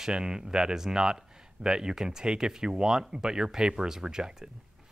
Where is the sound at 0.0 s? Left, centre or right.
Right.